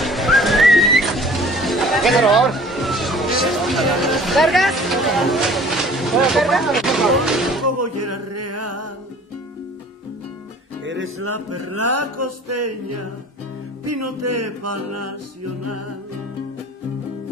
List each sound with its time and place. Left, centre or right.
0.0 s music: centre
7.6 s music: right
10.8 s music: right